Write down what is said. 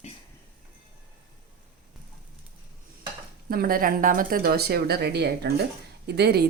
നമ്മുടെ രണ്ടാമത്തെ ദോശ ഇവിടെ റെഡി ആയിട്ടുണ്ട്. ഇതേ